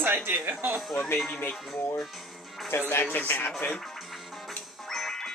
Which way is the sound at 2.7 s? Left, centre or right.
Left.